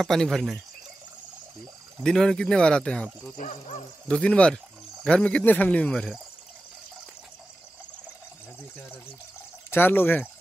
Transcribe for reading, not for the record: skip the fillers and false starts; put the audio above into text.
पानी भरने दिन भर में कितने बार आते हैं आप? दो तीन बार। घर में कितने फैमिली मेंबर है? चार लोग हैं।